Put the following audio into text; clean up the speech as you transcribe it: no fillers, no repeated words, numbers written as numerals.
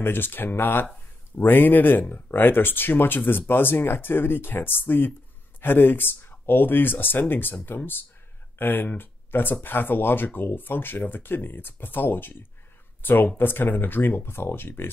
They just cannot rein it in, right? There's too much of this buzzing activity, can't sleep, headaches, all these ascending symptoms. And that's a pathological function of the kidney. It's a pathology. So that's kind of an adrenal pathology, basically.